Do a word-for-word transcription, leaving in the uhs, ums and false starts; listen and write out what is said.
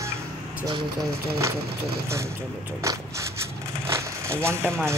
चलो चलो चलो चलो चलो चलो चलो चलो चलो, वन टाइम मारे।